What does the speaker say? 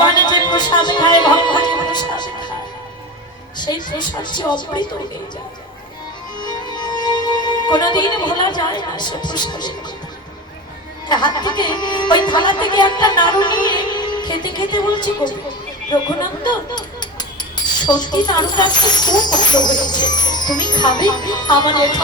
যে প্রসাদ খায়, ভক্ত যে প্রসাদ খায়, সেই প্রসাদ যে অমৃত হয়ে যায়, কোনোদিন ভোলা যায় না সে প্রসাদের কথা। হাত থেকে ওই থালা থেকে একটা নাড়ু নিয়ে খেতে খেতে বলছি, রঘুনন্দন, সত্যি নাড়ুটা আজকে খুব ভালো হয়েছে, তুমি খাবে? আমার।